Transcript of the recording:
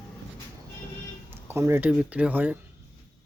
কম রেটে বিক্রি হয়।